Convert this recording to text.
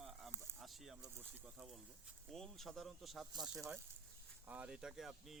আসি, আমরা বসি, কথা বলবো। ওল সাধারণত 7 মাসে হয়, আর এটাকে আপনি